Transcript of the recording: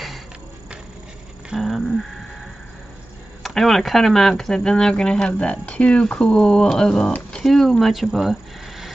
I don't want to cut them out because then they're going to have that too much of a